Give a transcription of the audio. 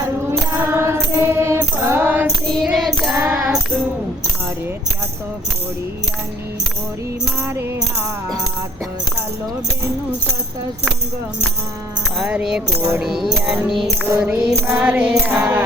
આવશે પછી રે જાશું. અરે ત્યાં તો ઘોડિયાની દોરી મારે હાથ, ચાલો બેનું સતસંગમાં. અરે ઘોડિયાની દોરી મારે.